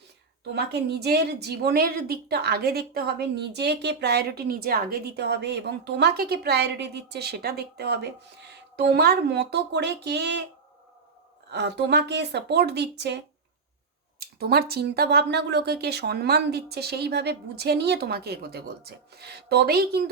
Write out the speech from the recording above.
তোমাকে নিজের জীবনের দিকটা আগে দেখতে হবে, নিজেকে প্রায়োরিটি নিজে আগে দিতে হবে এবং তোমাকে কে প্রায়োরিটি দিচ্ছে সেটা দেখতে হবে। তোমার মতো করে কে তোমাকে সাপোর্ট দিচ্ছে, তোমার চিন্তা ভাবনাগুলোকে কে সম্মান দিচ্ছে, সেইভাবে বুঝে নিয়ে তোমাকে এগোতে বলছে, তবেই কিন্তু।